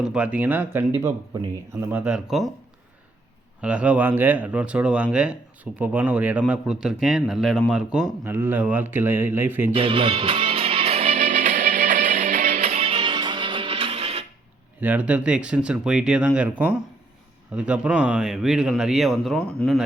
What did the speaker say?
வந்து பார்த்தீங்கன்னா கண்டிப்பாக புக் பண்ணுவீங்க. அந்த மாதிரி தான் இருக்கும். அழகாக வாங்க, அட்வான்ஸோடு வாங்க. சூப்பரான ஒரு இடமா கொடுத்துருக்கேன். நல்ல இடமா இருக்கும். நல்ல வாழ்க்கை லைஃப் என்ஜாயபுளாக இருக்கும். இது அடுத்தடுத்து எக்ஸ்டென்ஷன் போயிட்டே தாங்க இருக்கும். அதுக்கப்புறம் வீடுகள் நிறைய வந்துடும். இன்னும்.